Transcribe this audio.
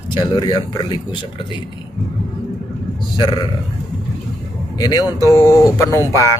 Jalur yang berliku seperti ini. Ser. Ini untuk penumpang.